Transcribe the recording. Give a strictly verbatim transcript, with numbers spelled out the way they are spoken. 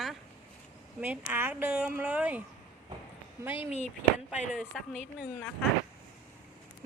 เม็ดอาร์คเดิมเลย ไม่มีเพี้ยนไปเลยสักนิดนึงนะคะ